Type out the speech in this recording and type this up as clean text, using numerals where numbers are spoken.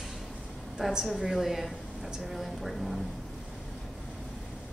That's a really important one.